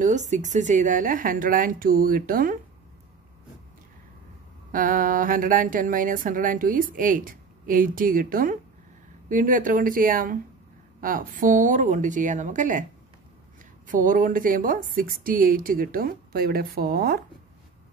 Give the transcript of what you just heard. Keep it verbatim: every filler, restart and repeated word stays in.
Six ചെയ്താൽ hundred and to കിട്ടും. Hundred and ten minus hundred and two is eight, eighty കിട്ടും. വീണ്ടും എത്ര കൊണ്ട് ചെയ്യാം? ഫോർ കൊണ്ട് ചെയ്യാം നമുക്കല്ലേ. ഫോർ കൊണ്ട് ചെയ്യുമ്പോൾ സിക്സ്റ്റി എയ്റ്റ് കിട്ടും. അപ്പോൾ ഇവിടെ ഫോർ.